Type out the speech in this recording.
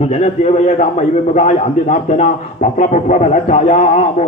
ജനസേവയേതാം മൈവിമുഖായ അന്തിനാർത്തന പത്രപുഷ്പഫലഛായാമോ.